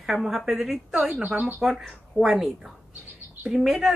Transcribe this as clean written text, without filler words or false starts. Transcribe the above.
Dejamos a Pedrito y nos vamos con Juanito. Primera.